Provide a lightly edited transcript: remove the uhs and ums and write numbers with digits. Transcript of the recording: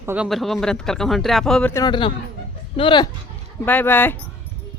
ಹೋಗಂಬರ್ರಿ ಹೋಗಂಬರ್ರಿ ಅಂತ ಕರ್ಕೊಂಡು ಹೊಂಟ್ರಿ. ಅಪ್ಪ ಹೋಗಿ ಬರ್ತೀವಿ ನೋಡ್ರಿ ನಾವು. ನೂರ, ಬಾಯ್ ಬಾಯ್.